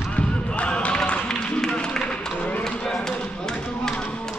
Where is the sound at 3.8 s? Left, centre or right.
Left.